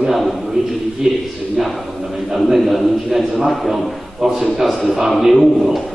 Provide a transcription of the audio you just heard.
In provincia di Chieti, segnata fondamentalmente dall'incidenza Marchion, forse è il caso di farne uno.